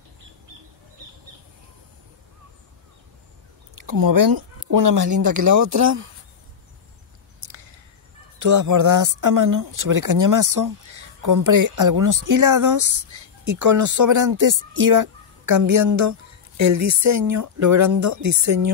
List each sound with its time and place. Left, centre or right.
3.7 s speech: right
7.3 s a sound: right
8.4 s speech: right